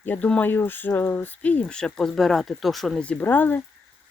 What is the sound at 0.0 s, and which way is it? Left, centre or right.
Speech, left.